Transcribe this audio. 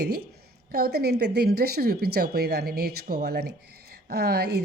కాకపోతే నేను పెద్ద ఇంట్రెస్ట్ చూపించకపోయేదాన్ని నేర్చుకోవాలని. ఇది.